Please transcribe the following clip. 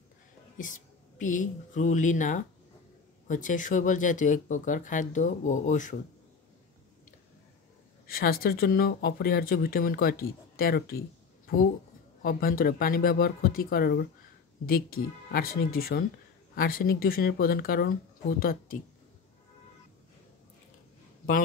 Spirulina হচ্ছে শৈবাল জাতীয় এক প্রকার খাদ্য ও ঔষধ। স্বাস্থ্যের জন্য অপরিহার্য ভিটামিন কয়টি? 13টি। ভূ অভ্যন্তরে পানি ব্যবহার ক্ষতি করার দিক কি? আর্সেনিক দূষণ। আর্সেনিক দূষণের প্রধান কারণ ভূতাত্ত্বিক।